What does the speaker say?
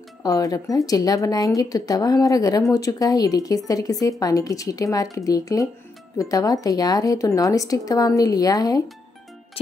और अपना चिल्ला बनाएंगे। तो तवा हमारा गर्म हो चुका है। ये देखिए इस तरीके से पानी की छींटे मार के देख लें तो तवा तैयार है। तो नॉन स्टिक तवा हमने लिया है।